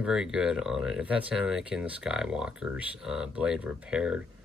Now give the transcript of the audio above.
Very good on it. If that's Anakin Skywalker's blade repaired.